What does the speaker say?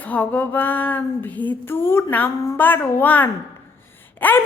ভগবান, ভীতু number one. এই।